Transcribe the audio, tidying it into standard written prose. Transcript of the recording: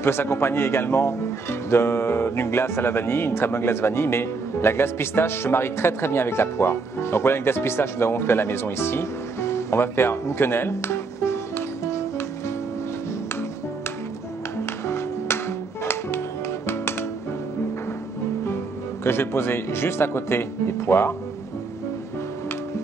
Peut s'accompagner également d'une glace à la vanille, une très bonne glace vanille, mais la glace pistache se marie très très bien avec la poire. Donc voilà une glace pistache que nous avons fait à la maison ici. On va faire une quenelle. Que je vais poser juste à côté des poires.